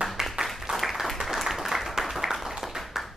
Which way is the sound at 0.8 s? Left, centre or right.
Centre.